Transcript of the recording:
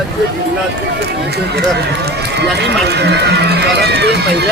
जिल्हाध्यक्ष महेश घरत यांनी मांडले, कारण ते पहिल्या.